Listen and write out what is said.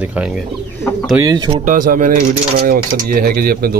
दिखाएंगे। तो ये छोटा सा मैंने वीडियो बनाने का मकसद ये है कि जी अपने।